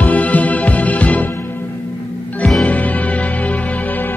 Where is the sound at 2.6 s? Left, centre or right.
Left.